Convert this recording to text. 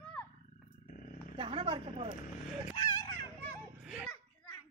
त्या ना बारक्या पोराला.